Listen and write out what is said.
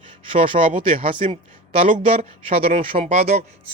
সহসভাপতি হাসিম তালুকদার, সাধারণ সম্পাদক।